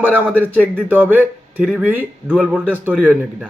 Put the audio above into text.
আমাদের চেক দিতে হবে 3B dual voltage তৈরি হয় কিনা।